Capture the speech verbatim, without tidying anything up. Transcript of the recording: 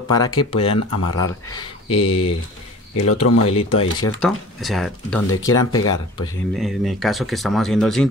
Para que puedan amarrar eh, el otro modelito ahí, ¿cierto? O sea, donde quieran pegar, pues en, en el caso que estamos haciendo el cinturón.